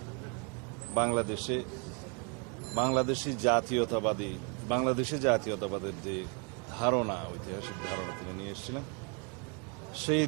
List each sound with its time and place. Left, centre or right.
0.9 s a man's voice: centre
2.7 s a man's voice: centre
10.1 s a man's voice: centre